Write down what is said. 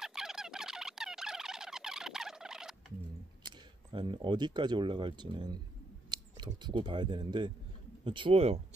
한 어디까지 올라갈지는 더 두고 봐야 되는데 추워요.